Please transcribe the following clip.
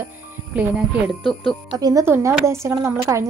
ക്ലീനാക്കി എടുത്തു. അപ്പോൾ ഇന്ന് തുന്നാൻ ഉദ്ദേശിക്കണം നമ്മൾ കഴിഞ്ഞ